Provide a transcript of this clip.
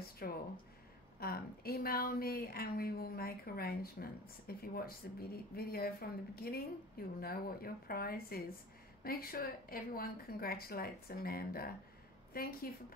Draw. Email me and we will make arrangements. If you watch the video from the beginning, you'll know what your prize is. Make sure everyone congratulates Amanda. Thank you for